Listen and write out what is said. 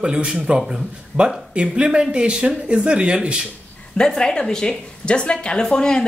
Pollution problem, but implementation is the real issue. That's right, Abhishek. Just like California in